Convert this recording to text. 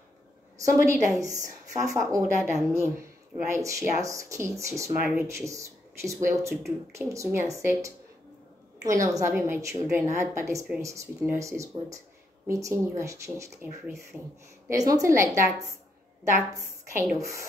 Somebody that is far, far older than me, right? She has kids, she's married, she's well-to-do, came to me and said, when I was having my children, I had bad experiences with nurses, but meeting you has changed everything. There's nothing like that, that kind of.